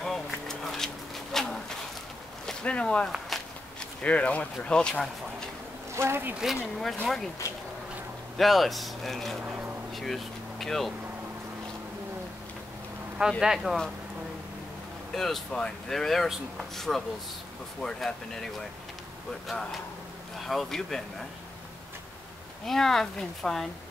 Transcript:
Oh my God. It's been a while. Here, I went through hell trying to find you. Where have you been and where's Morgan? Dallas, and she was killed. How'd that go out for you? It was fine. There were some troubles before it happened anyway. But how have you been, man? Yeah, I've been fine.